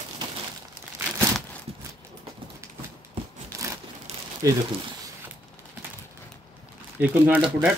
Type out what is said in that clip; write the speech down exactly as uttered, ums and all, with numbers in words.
এই দেখুন, এরকম ধরনের একটা প্রোডাক্ট।